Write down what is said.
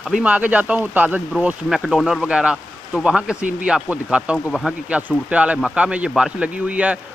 अभी मैं आगे जाता हूँ ताज़ज ब्रोस्ट, मैकडोनल्ड वगैरह, तो वहाँ के सीन भी आपको दिखाता हूँ कि वहाँ की क्या सूरत हाल है। मक्का में ये बारिश लगी हुई है।